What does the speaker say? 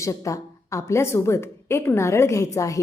शकता. आपल्यासोबत एक नारळ घ्यायचा आहे.